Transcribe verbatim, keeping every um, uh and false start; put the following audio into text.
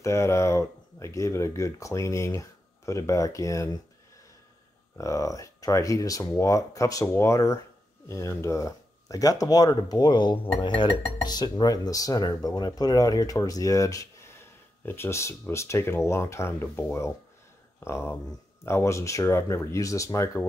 That out. I gave it a good cleaning, put it back in. Uh, tried heating some wa- cups of water, and uh, I got the water to boil when I had it sitting right in the center, but when I put it out here towards the edge, it just was taking a long time to boil. Um, I wasn't sure. I've never used this microwave.